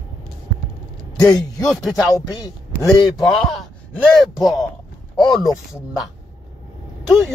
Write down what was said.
They use Peter Obi, Labour, Labour, all of una. Do you